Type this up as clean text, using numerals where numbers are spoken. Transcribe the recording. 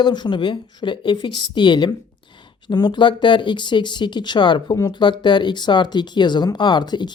Şunu bir. Şöyle fx diyelim. Şimdi mutlak değer x eksi 2 çarpı mutlak değer x artı 2 yazalım. Artı 2.